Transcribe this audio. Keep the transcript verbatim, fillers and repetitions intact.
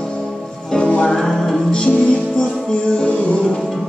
Wine and cheap perfume.